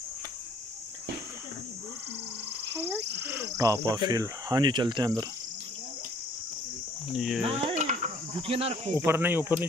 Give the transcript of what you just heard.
Top of hill. हाँ जी, चलते हैं अंदर। ये ऊपर नहीं, ऊपर नहीं।